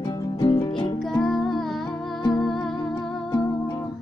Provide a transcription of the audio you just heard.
Ikaw.